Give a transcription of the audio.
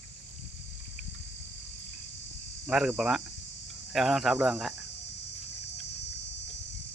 நல்லா இருக்கு பழம். யாரும் சாப்பிடுவாங்க.